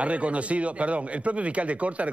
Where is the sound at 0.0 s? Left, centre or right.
Right.